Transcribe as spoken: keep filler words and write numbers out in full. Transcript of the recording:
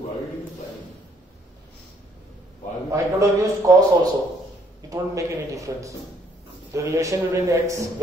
Why you use sine? Why I could have used cos also. It wouldn't make any difference. The relation between x.